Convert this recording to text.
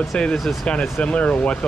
I'd say this is kind of similar to what